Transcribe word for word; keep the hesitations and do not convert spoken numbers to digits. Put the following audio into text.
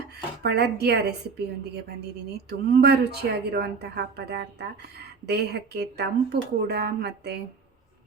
ಪಳದ್ಯ ರೆಸಿಪಿಯೊಂದಿಗೆ ಬಂದಿದ್ದೀನಿ. ತುಂಬ ರುಚಿಯಾಗಿರುವಂತಹ ಪದಾರ್ಥ, ದೇಹಕ್ಕೆ ತಂಪು ಕೂಡ ಮತ್ತು.